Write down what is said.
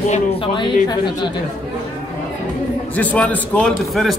Simbolul familiei fericite. This one is called the first.